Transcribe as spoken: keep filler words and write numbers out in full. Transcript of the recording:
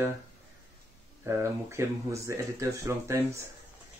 Uh, Mukhim, who is the editor of Shillong Times.